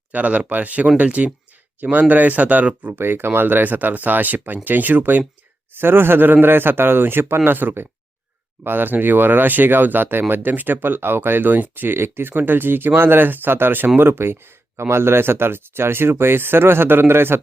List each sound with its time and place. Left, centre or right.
0.1 s speech: right